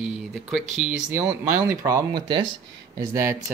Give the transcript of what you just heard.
The quick keys. My only problem with this is that